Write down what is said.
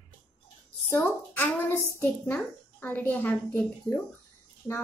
So I'm gonna stick now. Already I have did glue. Now.